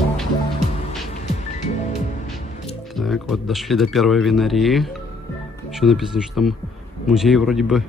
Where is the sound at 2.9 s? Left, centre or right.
Centre.